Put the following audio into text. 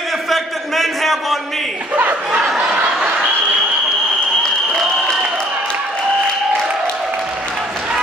The effect that men have on me.